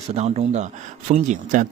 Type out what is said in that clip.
当中的风景，在。